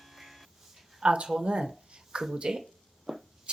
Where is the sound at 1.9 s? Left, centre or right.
Right.